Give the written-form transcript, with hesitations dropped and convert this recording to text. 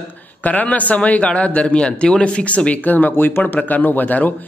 કરારના સમયગાળા દરમિયાન તેઓને ફિક્સ વેતનમાં કોઈપણ પ્રકારનો વધારો.